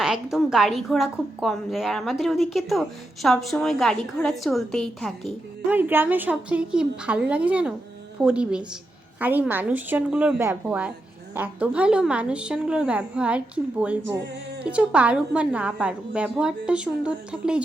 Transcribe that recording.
একদম গাড়ি ঘোড়া খুব কম যায়। আর আমাদের ওদিকে তো সব সময় গাড়ি ঘোড়া চলতেই থাকে। আমার গ্রামে সবথেকে কি ভালো লাগে জানো? পরিবেশ আর এই মানুষজনগুলোর ব্যবহার। এত ভালো মানুষজনগুলোর ব্যবহার, কি বলবো। কিছু পারুক বা না পারুক, ব্যবহারটা সুন্দর থাকলেই।